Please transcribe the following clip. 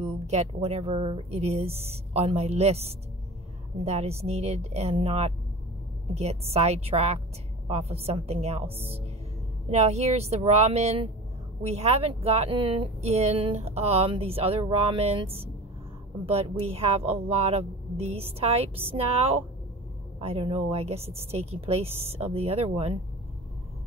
Get whatever it is on my list that is needed and not get sidetracked off of something else. Now here's the ramen. We haven't gotten in these other ramens, but we have a lot of these types now. I don't know, I guess it's taking place of the other one.